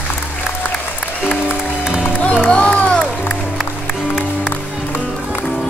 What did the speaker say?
All right.